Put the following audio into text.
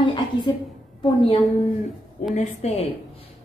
Aquí se ponía un.